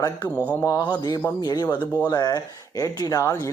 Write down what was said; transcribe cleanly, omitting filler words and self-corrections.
வடக்கு முகமாக தீபம் எரிவது போல ஏற்றினால்.